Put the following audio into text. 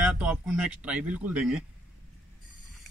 तो आपको next try बिल्कुल देंगे।